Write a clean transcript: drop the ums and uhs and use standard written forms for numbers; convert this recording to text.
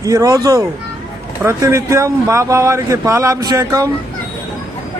ఈరోజు ప్రతినిత్యం బాబావారికి పాలాభిషేకం.